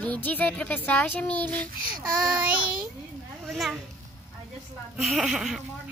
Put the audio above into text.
Diz aí pro pessoal, Jamile. Oi. Não.